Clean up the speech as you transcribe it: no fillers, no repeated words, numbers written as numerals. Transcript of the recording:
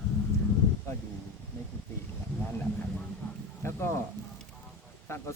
ก็อยู่ในกุฏิหลังนั้นแหละครับ แล้วก็ ท่านก็